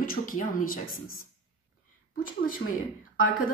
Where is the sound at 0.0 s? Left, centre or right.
Left.